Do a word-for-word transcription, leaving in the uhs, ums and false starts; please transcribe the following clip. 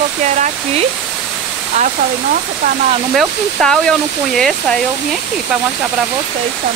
Que era aqui. Aí eu falei, nossa, tá na, no meu quintal e eu não conheço. Aí eu vim aqui para mostrar para vocês também.